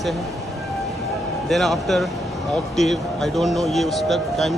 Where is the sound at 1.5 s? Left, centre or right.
Centre.